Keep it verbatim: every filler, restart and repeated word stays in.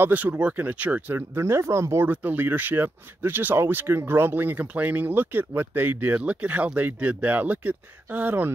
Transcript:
How this would work in a church. They're, they're never on board with the leadership. They're just always grumbling and complaining. Look at what they did. Look at how they did that. Look at, I don't